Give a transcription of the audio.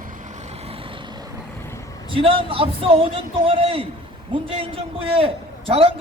지난 앞서 5년 동안의 문재인 정부의 자랑.